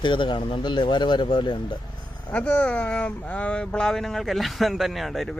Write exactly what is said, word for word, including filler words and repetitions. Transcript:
പ്രത്യേകത കാണുന്നുണ്ടല്ലേ, വര വര പോലെയുണ്ട്. അത് പ്ലാവിനങ്ങൾക്കെല്ലാം തന്നെയുണ്ട്. ഒരു.